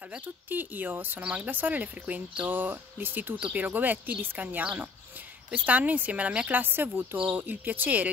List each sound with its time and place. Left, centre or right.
0.5 s a woman's voice: right
6.6 s a woman's voice: right